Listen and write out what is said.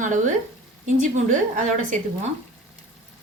அளவு இஞ்சி பூண்டு அதோட சேர்த்துக்குவோம்.